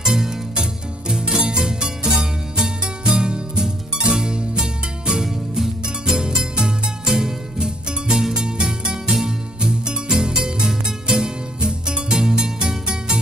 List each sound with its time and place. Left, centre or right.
0.6 s music: centre
3.2 s music: centre